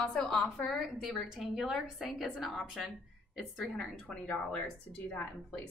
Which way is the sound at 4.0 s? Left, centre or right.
Centre.